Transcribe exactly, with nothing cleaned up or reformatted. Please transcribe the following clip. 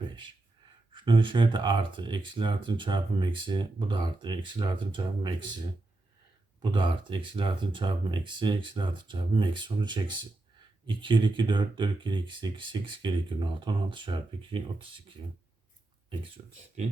beş. Şunun işareti artı, eksi artının çarpımı eksi, bu da artı, eksi artının çarpımı eksi, bu da artı, eksi artının çarpımı eksi, eksi artının çarpımı eksi, sonuç eksi. iki kere iki dört, dört kere iki sekiz, sekiz kere iki on altı, on altı çarpı iki otuz iki, eksi otuz iki.